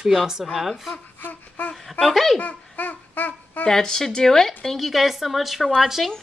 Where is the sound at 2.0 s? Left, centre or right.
Centre.